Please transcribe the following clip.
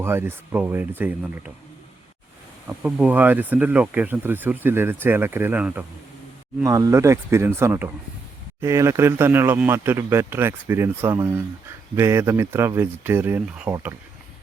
ബുഹാരിസ് provide ചെയ്യുന്നുണ്ട് കേട്ടോ. അപ്പോൾ ബുഹാരിസിന്റെ ലൊക്കേഷൻ തൃശ്ശൂർ ജില്ലയിലെ ചേലക്കരയിലാണ് കേട്ടോ. നല്ലൊരു എക്സ്പീരിയൻസ് ആണ് കേട്ടോ. ചേലക്കരയിൽ തന്നെയുള്ള മറ്റൊരു ബെറ്റർ എക്സ്പീരിയൻസ് ആണ് വേദമിത്ര വെജിറ്റേറിയൻ ഹോട്ടൽ.